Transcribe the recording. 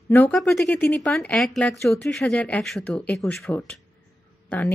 নৌকা প্রতীকে তিনি পান 1,34,121 ভোট। তার।